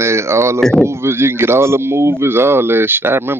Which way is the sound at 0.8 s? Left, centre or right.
Right.